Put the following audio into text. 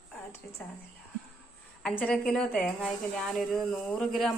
Battery ചാർജില്ല. 5.5 kilo തേങ്ങയ്ക്ക് ഞാനൊരു 100 gram.